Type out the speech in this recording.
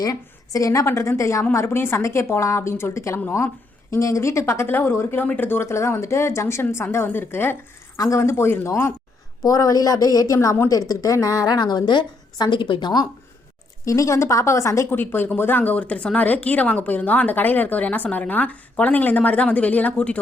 சரி, என்ன பண்ணுறதுன்னு தெரியாமல் மறுபடியும் சந்தைக்கே போகலாம் அப்படின்னு சொல்லிட்டு கிளம்புனோம். இங்கே எங்கள் வீட்டுக்கு பக்கத்தில் ஒரு 1 கிலோமீட்டர் தூரத்தில் தான் வந்துட்டு ஜங்ஷன் சந்தை வந்து இருக்குது. அங்கே வந்து போயிருந்தோம். போகிற வழியில் அப்படியே ஏடிஎம்ல அமௌண்ட் எடுத்துக்கிட்டு நேராக நாங்கள் வந்து சந்தைக்கு போயிட்டோம். இன்றைக்கி வந்து பாப்பாவை சந்தைக்கு கூட்டிகிட்டு போயிருக்கும்போது அங்கே ஒருத்தர் சொன்னார், கீரை வாங்க போயிருந்தோம். அந்த கடையில் இருக்கவர் என்ன சொன்னாருன்னா, குழந்தைங்களை இந்த மாதிரி தான் வந்து வெளியெல்லாம் கூட்டிகிட்டு.